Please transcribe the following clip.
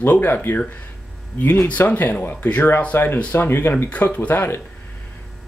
Loadout gear, you need suntan oil because you're outside in the sun, you're going to be cooked without it.